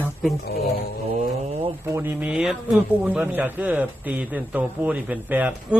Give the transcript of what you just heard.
เป็นแปด โอ้ ปู่นิมิต ปู่นิมิต เพิ่นก็คือตีเป็นโตปู่นี่เป็นแปด